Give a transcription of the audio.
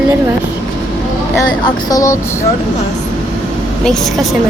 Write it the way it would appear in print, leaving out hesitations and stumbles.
Var. Yani aksolot. Gördün mü? Meksika semeri.